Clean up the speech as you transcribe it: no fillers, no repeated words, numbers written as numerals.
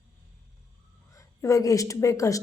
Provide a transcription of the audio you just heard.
ಇವಾಗ ಎಷ್ಟು ಬೇಕು ಅಷ್ಟು.